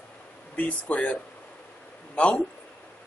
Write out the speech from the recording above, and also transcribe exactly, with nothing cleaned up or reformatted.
B square. Now.